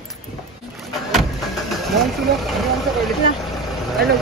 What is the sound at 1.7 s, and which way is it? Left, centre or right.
Speech, centre.